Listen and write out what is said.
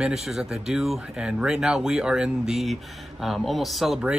Ministries that they do. And right now we are in the almost celebration.